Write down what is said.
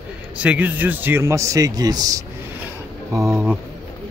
828.